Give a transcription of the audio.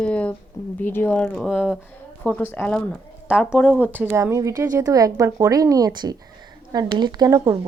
Video আর photos allow না। তারপরেও হচ্ছে যে আমি ভিডিও যেহেতু একবার করেই নিয়েছি, আর ডিলিট কেন করব?